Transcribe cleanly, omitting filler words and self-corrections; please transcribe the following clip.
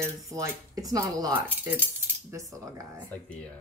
Is like, it's not a lot. It's this little guy. It's like the